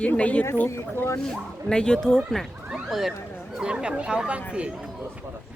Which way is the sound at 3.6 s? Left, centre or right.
Centre.